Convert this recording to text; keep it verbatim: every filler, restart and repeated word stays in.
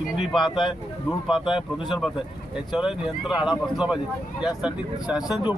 चिमणी पाहत आहे, धूळ पाहत आहे, प्रदूषण पाहत आहे, याच्यावर नियंत्रण आळा बसला पाहिजे. यासाठी शासन जे.